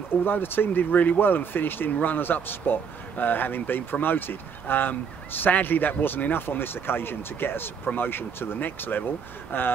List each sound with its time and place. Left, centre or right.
0.1 s speech: left